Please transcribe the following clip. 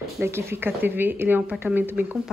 Daqui fica a TV, ele é um apartamento bem compacto.